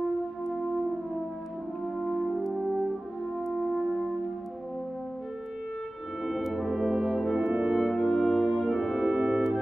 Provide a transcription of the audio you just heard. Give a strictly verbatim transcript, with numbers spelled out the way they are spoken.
(no speech)